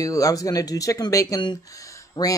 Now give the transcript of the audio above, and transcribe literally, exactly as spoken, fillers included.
I was gonna do chicken bacon ranch.